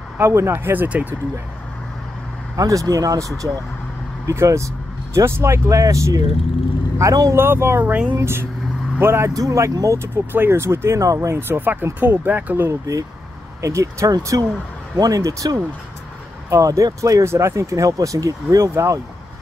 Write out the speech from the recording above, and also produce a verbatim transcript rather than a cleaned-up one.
I would not hesitate to do that. I'm just being honest with y'all, because just like last year, I don't love our range, but I do like multiple players within our range. So if I can pull back a little bit and get turn two, one into two, uh, they're players that I think can help us and get real value.